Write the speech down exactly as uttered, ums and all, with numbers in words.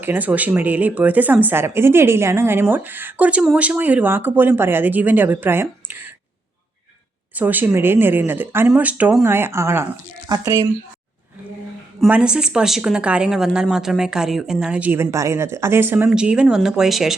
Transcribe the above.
Social മീഡിയയിലെ ഇപ്പോഴത്തെ സംസാരം. ഇതിന്റെ ഇടയിലാണ് അനുമോൾ കുറച്ച് മോശമായ ഒരു വാക്ക് പോലും പറയാതെ ജീവന്റെ അഭിപ്രായം സോഷ്യൽ മീഡിയയിൽ നിറയുന്നത്. അനുമോൾ സ്ട്രോങ് ആയ ആളാണ്. അത്രയും മനസ്സിൽ സ്പർശിക്കുന്ന കാര്യങ്ങൾ വന്നാൽ മാത്രമേ കരയൂ എന്നാണ് ജീവൻ പറയുന്നത്. അതേസമയം ജീവൻ വന്നു പോയ ശേഷം.